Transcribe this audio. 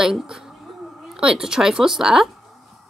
Link. Oh, it's a Triforce there.